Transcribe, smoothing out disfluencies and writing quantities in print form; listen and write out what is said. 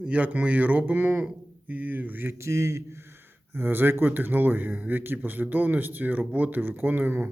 Як ми її робимо і за якою технологією, в якій послідовності роботи виконуємо.